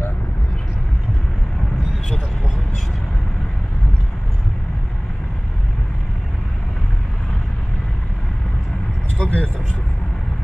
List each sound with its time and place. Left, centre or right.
9.2 s speech: left